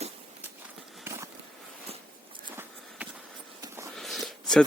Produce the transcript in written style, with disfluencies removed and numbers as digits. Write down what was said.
Це.